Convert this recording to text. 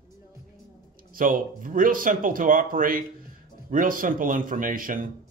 So real simple to operate, real simple information.